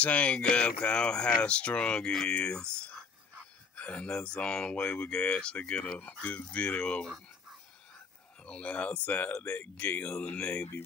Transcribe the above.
Chain, guys, how high strung it is. And that's the only way we can actually get a good video of him on the outside of that gate. Other than that, be